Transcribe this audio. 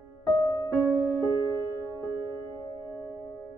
(no speech)